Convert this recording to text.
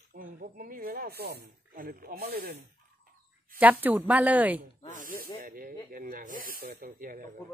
ผมมันมีเวลาซ้อม อันนี้เอามาเลยเด้อ จับจูดมาเลย เดี๋ยวเดือนหน้าเขาสิเปิดท่องเที่ยวแล้ว